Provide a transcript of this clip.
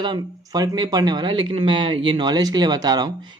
फ़र्क नहीं पड़ने वाला, लेकिन मैं ये नॉलेज के लिए बता रहा हूँ।